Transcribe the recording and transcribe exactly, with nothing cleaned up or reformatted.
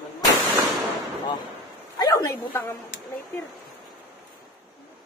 Oh. Ayaw na ibutang ang lighter.